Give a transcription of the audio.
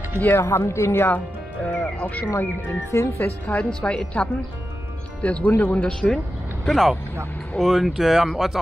Wir haben den ja auch schon mal im Film festgehalten, zwei Etappen. Der ist wunderschön. Genau. Ja. Und am